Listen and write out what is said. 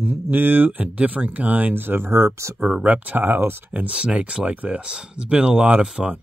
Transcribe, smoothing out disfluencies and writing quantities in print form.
new and different kinds of herps or reptiles and snakes like this. It's been a lot of fun.